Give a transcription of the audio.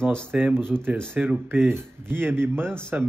Nós temos o terceiro P, guia-me mansamente.